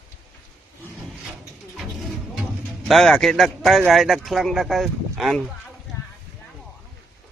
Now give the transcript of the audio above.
ទៅអាគេដឹកទៅហើយដឹកថ្លឹងដឹកទៅអាន។